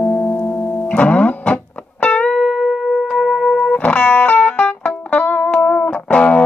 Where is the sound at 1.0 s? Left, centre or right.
Left.